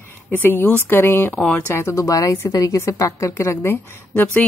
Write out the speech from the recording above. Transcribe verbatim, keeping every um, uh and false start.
इसे यूज़ करें और चाहे तो दोबारा इसी तरीके से पैक करके रख दें। जब से।